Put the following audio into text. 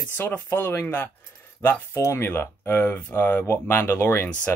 It's sort of following that formula of what Mandalorian set